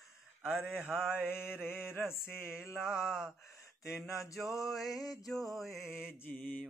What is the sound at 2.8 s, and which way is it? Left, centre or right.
Mantra, centre.